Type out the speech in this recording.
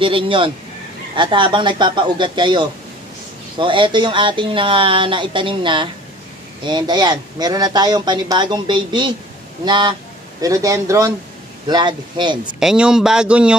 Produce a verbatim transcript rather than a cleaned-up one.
Rin yon. At habang nagpapaugat kayo. So, eto yung ating na, naitanim na. And ayan, meron na tayong panibagong baby na Philodendron Glad Hands. And yung bago nyo